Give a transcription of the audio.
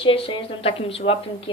Że jestem takim słabym.